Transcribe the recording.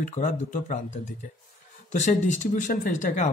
করা দুটো প্রান্তের দিকে। তো সেই ডিস্ট্রিবিউশন ফেজটাকে।